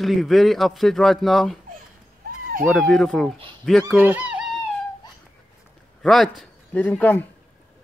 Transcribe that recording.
Very upset right now. What a beautiful vehicle. Right, let him come.